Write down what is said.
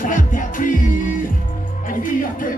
Darte a ti. Hay días que